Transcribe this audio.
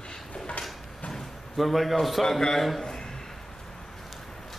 But like I was telling you,